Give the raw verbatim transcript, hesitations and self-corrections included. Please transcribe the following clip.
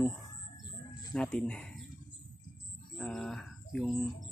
Natin. Uh, yung